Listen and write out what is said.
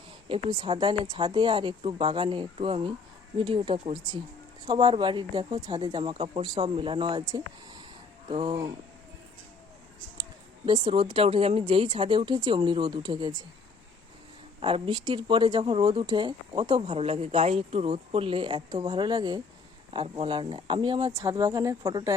একটু ছাদে আর একটু বাগানে একটু আমি ভিডিওটা করছি। সবার বাড়ির দেখো ছাদে জামা কাপড় সব মেলানো আছে। তো বেশ রোদটা উঠেছে, আমি যেই ছাদে উঠেছি অমনি রোদ উঠে গেছে। আর বৃষ্টির পরে যখন রোদ উঠে কত ভালো লাগে, গায়ে একটু রোদ পড়লে এত ভালো লাগে আর বলার নাই। আমি আমার ছাদ বাগানের ফটোটা।